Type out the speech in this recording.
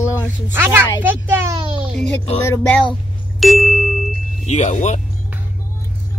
Below and subscribe. I got 50. And hit the little bell. You got what?